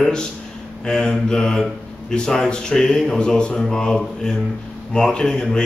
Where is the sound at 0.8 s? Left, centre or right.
Centre.